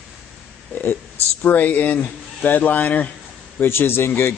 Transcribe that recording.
Spray in bed liner, which is in good